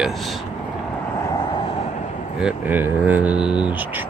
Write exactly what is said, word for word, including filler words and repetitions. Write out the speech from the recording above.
Yes. It is.